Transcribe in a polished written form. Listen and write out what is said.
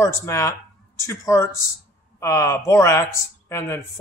Parts mat, 2 parts borax, and then